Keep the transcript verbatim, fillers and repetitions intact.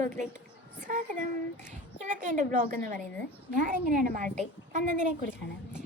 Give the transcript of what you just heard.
വ്ലോഗിലേക്ക് സ്വാഗതം. ഇന്നത്തെ എന്റെ വ്ലോഗ് എന്ന് പറയുന്നത് ഞാൻ എങ്ങനെയാണ് മാൾട്ടയിൽ വന്നതിനെക്കുറിച്ചാണ്.